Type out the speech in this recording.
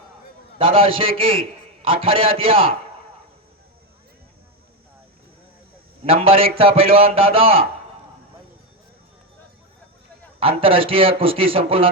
दादा शेकी आखाड्यात या. नंबर 1 चा पैलवान दादा, आंतरराष्ट्रीय कुस्ती संकुलनात.